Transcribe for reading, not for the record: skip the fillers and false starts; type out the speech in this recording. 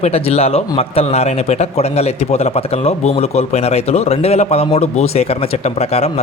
జిల్లాలో మక్తల్, నారాయణపేట, కొడంగల్ ఎత్తిపోతల పథకంలో భూములు కోల్పోయిన రైతులు 2013 భూ సేకరణ చట్టం ప్రకారం.